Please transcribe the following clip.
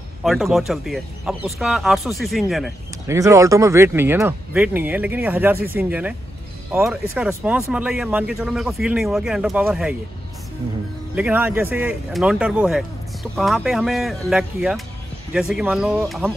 Alto बहुत चलती है। अब उसका 800 सीसी इंजन है, लेकिन सर ऑल्टो में वेट नहीं है ना? वेट नहीं है, लेकिन ये 1000 सीसी इंजन है और इसका रिस्पॉन्स मतलब ये मान के चलो मेरे को फील नहीं हुआ कि अंडर पावर है ये। लेकिन हाँ, जैसे नॉन टर्बो है तो कहाँ पे हमें लैक किया, जैसे कि मान लो हम।